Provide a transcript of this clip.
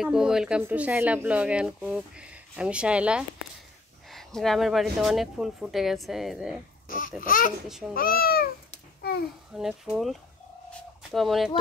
Welcome to Shaila blog and cook. আমি শাইলা। গ্রামের বাড়িতে অনেক ফুল ফুটে গেছে, এই যে দেখতে পাচ্ছেন কি সুন্দর অনেক ফুল। তো এমন একটা।